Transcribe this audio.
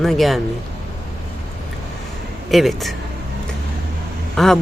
Gelmeyin. Evet. Aha.